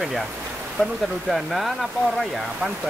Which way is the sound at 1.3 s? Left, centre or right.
Centre.